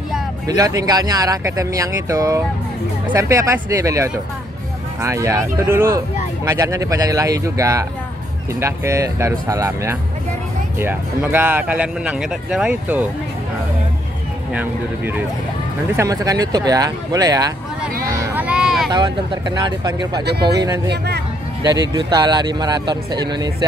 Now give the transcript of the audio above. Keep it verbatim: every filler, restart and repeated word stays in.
Beliau tinggalnya arah ke Temiang itu. S M P apa S D beliau itu? Ah ya, itu dulu ngajarnya di Fajar Ilahi juga. Pindah ke Darussalam ya. Ya, semoga kalian menang ya, jalan itu. Nah, yang biru-biru itu. Nanti saya masukkan YouTube ya, boleh ya? Boleh. Nah, tahu antum terkenal dipanggil Pak Jokowi nanti. Jadi duta lari maraton se-Indonesia.